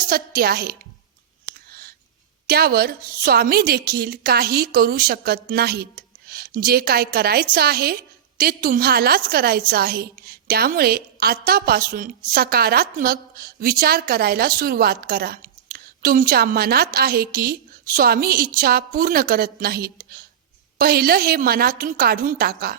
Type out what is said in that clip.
सत्य आहे. त्यावर स्वामी देखील काही करू शकत नाहीत. जे काय करायचं आहे ते तुम्हालाच करायचं आहे. त्यामुळे आतापासून सकारात्मक विचार करायला सुरुवात करा. तुमच्या मनात आहे की स्वामी इच्छा पूर्ण करत नाहीत, पहिलं हे मनातून काढून टाका.